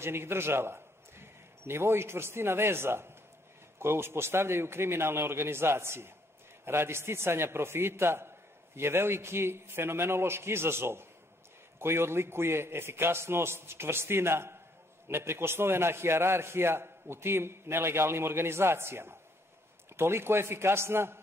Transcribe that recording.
Država. Nivo i čvrstina veza koje uspostavljaju kriminalne organizacije radi sticanja profita je veliki fenomenološki izazov koji odlikuje efikasnost, čvrstina, neprikosnovena hijerarhija u tim nelegalnim organizacijama. Toliko efikasna.